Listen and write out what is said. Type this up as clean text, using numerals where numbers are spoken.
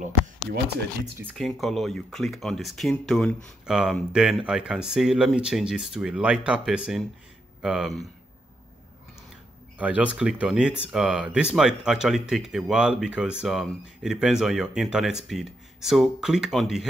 You want to edit the skin color, you click on the skin tone. Then I can say, let me change this to a lighter person. I just clicked on it. This might actually take a while because it depends on your internet speed. So click on the